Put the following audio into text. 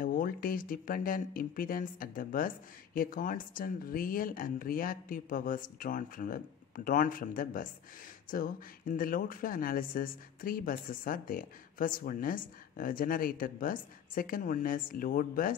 A voltage dependent impedance at the bus, a constant real and reactive powers drawn from the bus. So in the load flow analysis, three buses are there. First one is generator bus, second one is load bus.